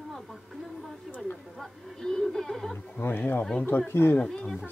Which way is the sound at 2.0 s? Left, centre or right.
Centre.